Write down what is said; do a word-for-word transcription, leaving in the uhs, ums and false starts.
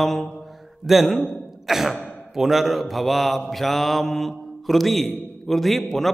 Then Punarbhavabhyam Hrudi, Hrudi Punar.